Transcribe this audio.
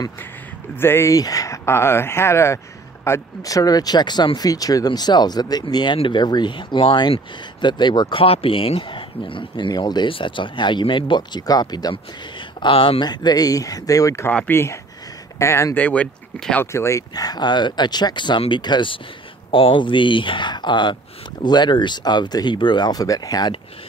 They had a sort of a checksum feature themselves at the end of every line that they were copying. You know, in the old days, that's how you made books. You copied them. They would copy and they would calculate a checksum because all the letters of the Hebrew alphabet had